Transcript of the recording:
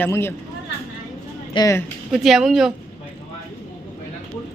มึงอยู่ เออ กูเจียมึงอยู่ ไปก็ว่าอยู่หมู่ก็ไปนั่งพุ้น